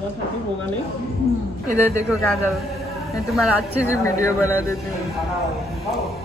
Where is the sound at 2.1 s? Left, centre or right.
Centre.